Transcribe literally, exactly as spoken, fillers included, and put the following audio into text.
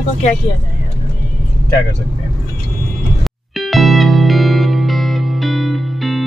का क्या किया जाए यार, क्या कर सकते हैं।